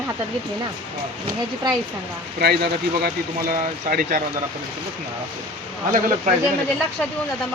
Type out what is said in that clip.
हातात घेतली ना, मग ह्याची प्राइस सांगा. प्राईज आता ती बघा, ती तुम्हाला 4,500पर्यंत बसणार असं. अलग अलग प्राईज. म्हणजे लक्षात येऊन जातं.